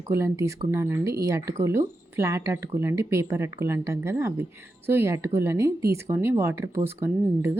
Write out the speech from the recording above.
అటుకులను తీసుకున్నానండి. ఈ అటుకులు ఫ్లాట్ అటుకులు అండి, పేపర్ అటుకులు అంటాం కదా అవి. సో ఈ అటుకులని తీసుకొని వాటర్ పోసుకొని నిండుగా.